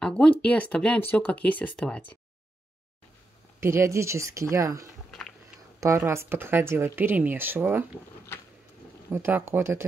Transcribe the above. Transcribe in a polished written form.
огонь и оставляем все как есть остывать. Периодически я пару раз подходила, перемешивала. Вот так вот это.